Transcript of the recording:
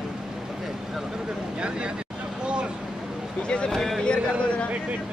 पीछे से क्लियर कर दो जरा।